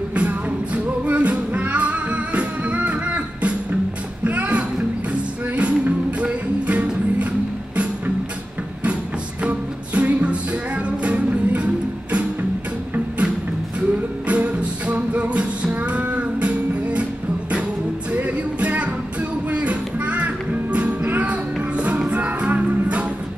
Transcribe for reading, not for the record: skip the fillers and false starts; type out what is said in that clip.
Now I'm towing the line. Oh, this ain't the way to be. Stuck between my shadow and me. Good up where the sun don't shine. Hey, although I tell you that I'm doing fine. Oh, sometimes.